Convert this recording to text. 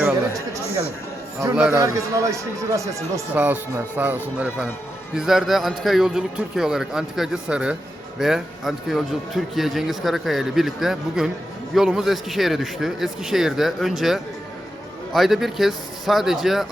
Eyvallah. Çıkın çıkın gelin. Cümleten Allah razı olsun. herkesin Allah işini gücü rast gelsin dostlar. Sağ olsunlar, sağ olsunlar efendim. Bizler de Antika Yolculuk Türkiye olarak Antikacı Sarı ve Antika Yolculuk Türkiye Cengiz Karakaya ile birlikte bugün yolumuz Eskişehir'e düştü. Eskişehir'de önce ayda bir kez sadece